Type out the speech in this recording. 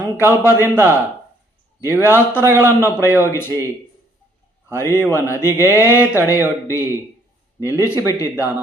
ಸಂಕಲ್ಪದಿಂದ ದಿವ್ಯಾಸ್ತ್ರಗಳನ್ನು ಪ್ರಯೋಗಿಸಿ ಹರಿಯುವ ನದಿಗೇ ತಡೆಯೊಡ್ಡಿ ನಿಲ್ಲಿಸಿಬಿಟ್ಟಿದ್ದಾನ.